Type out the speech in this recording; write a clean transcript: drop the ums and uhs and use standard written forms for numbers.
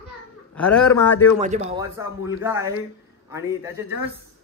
हर हर महादेव. माझ्या भावाचा मुलगा आहे आणि त्याचे जस्ट.